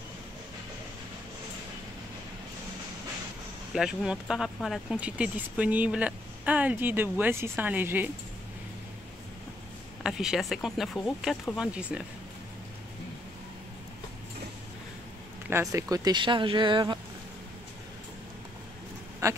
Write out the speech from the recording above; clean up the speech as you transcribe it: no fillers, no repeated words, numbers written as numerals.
Là, je vous montre par rapport à la quantité disponible à Aldi de Boissy-Saint-Léger, affiché à 59,99 €. Là, c'est côté chargeur. À